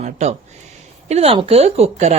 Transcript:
കേട്ടോ. ഇനി നമുക്ക് കുക്കർ